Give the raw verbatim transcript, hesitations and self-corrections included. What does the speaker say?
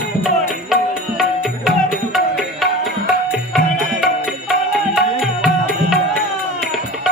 ஒரு முறை நான் மலரும் மலரல்லவா.